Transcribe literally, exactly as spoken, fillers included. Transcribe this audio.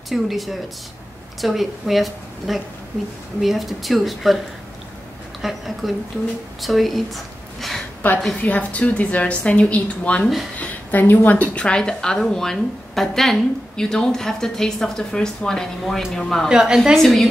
Two desserts. So we we have like we we have to choose, but I I could do it. So we eat. But if you have two desserts, then you eat one, then you want to try the other one, but then you don't have the taste of the first one anymore in your mouth. Yeah, and then So you.